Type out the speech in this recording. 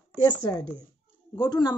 Yesterday. Go to number.